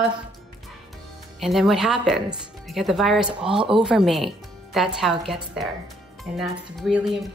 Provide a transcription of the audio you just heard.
And then what happens? I get the virus all over me. That's how it gets there. And that's really important.